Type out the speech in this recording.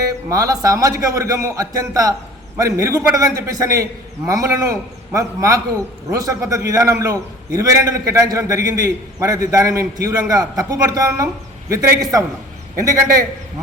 మాల సామాజిక వర్గము అత్యంత మరి మెరుగుపడ్డదని చెప్పేసి అని మమ్మలను మాకు రోస్టర్ పద్ధతి విధానంలో 22ను కేటాయించడం జరిగింది. మరి అది దాన్ని మేము తీవ్రంగా తప్పుపడుతూ ఉన్నాం, వ్యతిరేకిస్తూ ఉన్నాం. ఎందుకంటే.